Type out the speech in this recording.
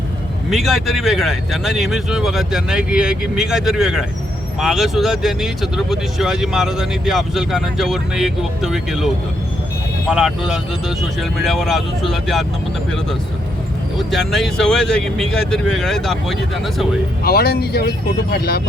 मी काहीतरी वेगळा आहे. त्यांना नेहमीच तुम्ही बघा, त्यांना एक हे आहे की मी काहीतरी वेगळा आहे. मागं सुद्धा त्यांनी छत्रपती शिवाजी महाराजांनी ते अफजल खानांच्या वरनं एक वक्तव्य केलं होतं. मला आठवत असलं तर सोशल मीडियावर अजून सुद्धा ते आतमधनं फिरत असतं. त्यामुळे त्यांना ही सवयच आहे की मी काहीतरी वेगळं आहे दाखवायची त्यांना सवय आहे. आव्हाडांनी ज्यावेळेस फोटो फाडला.